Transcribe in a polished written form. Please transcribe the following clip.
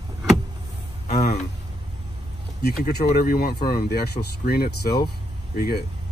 You can control whatever you want from the actual screen itself, where you get